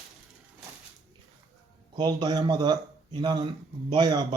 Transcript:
Kol dayama da inanın bayağı.